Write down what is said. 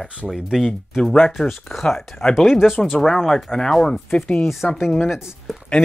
Actually, the director's cut. I believe this one's around like an hour and 50 something minutes. And